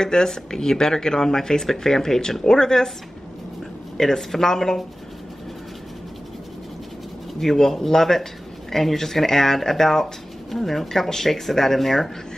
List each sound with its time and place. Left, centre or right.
0.0 s speech: left
4.0 s speech: centre
7.3 s speech: centre